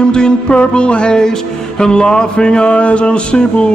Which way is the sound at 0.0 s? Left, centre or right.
Left.